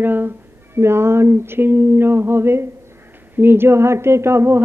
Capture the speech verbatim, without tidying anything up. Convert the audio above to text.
ম্লান ছিন্ন হবে, নিজ হাতে তব।